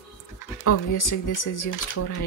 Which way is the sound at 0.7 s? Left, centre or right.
Left.